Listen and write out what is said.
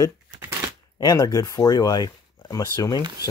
And they're good for you, I am assuming.